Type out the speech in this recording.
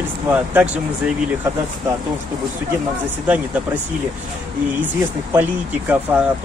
Также мы заявили ходатайство о том, чтобы в судебном заседании допросили известных политиков,